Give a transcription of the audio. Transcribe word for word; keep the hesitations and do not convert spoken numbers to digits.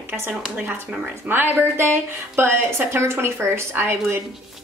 I guess I don't really have to memorize my birthday, but September twenty-first, I would